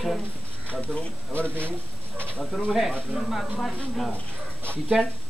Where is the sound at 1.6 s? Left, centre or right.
Right.